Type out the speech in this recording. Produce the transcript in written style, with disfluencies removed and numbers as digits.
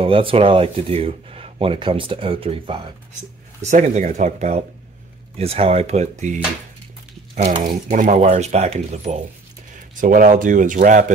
That's what I like to do when it comes to 035. The second thing I talk about is how I put the one of my wires back into the bowl. So what I'll do is wrap